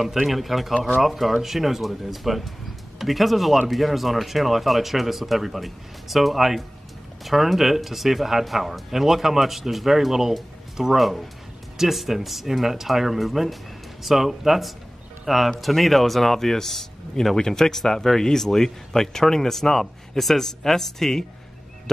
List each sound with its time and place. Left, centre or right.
0.3 s speech: centre